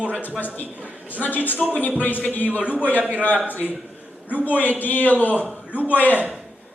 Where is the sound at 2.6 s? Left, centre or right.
Right.